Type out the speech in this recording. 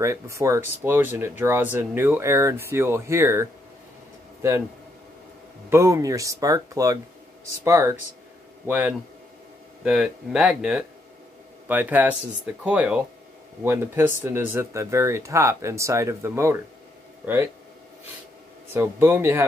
Right before explosion, it draws in new air and fuel here. Then, boom, your spark plug sparks when the magnet bypasses the coil when the piston is at the very top inside of the motor, right? So boom, you have